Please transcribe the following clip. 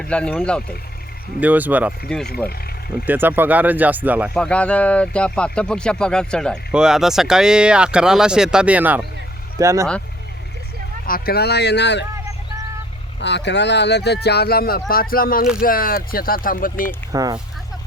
ला नेऊन लावतोय. दिवसभरात. दिवसभर. त्याचा पगारच जास्त झालाय. पगार त्या पातपेक्षा पगार चढ आहे. होय, आता सकाळी 11ला शेतात येणार त्यानं. हा? 11ला येणार. 11ला आलं तर 4ला 5ला माणूस शेतात थांबत नाही. हां.